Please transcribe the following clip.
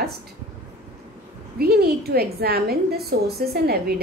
We need to examine the sources and evidence.